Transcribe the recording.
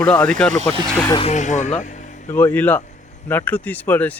కూడా అధికారులు పట్టించుకోకపోవడం వల్ల ఇగో ఇలా నట్లు తీసి పడేసి.